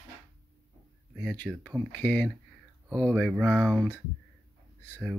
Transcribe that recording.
The edge of the pumpkin all the way round, so